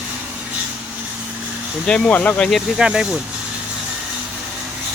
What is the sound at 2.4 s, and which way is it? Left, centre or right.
Speech, centre.